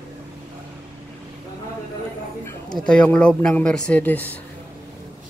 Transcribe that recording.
Ito yung loob ng Mercedes.